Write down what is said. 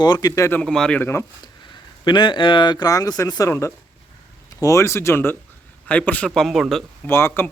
Core കിറ്റായിട്ട് നമുക്ക് മാറിയെടുക്കണം. പിന്നെ crank സെൻസറുണ്ട്, oil switch ഉണ്ട്, ഹൈ പ്രഷർ പമ്പുണ്ട്, വാക്കം.